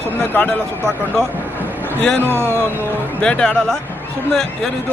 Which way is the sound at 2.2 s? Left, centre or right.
Right.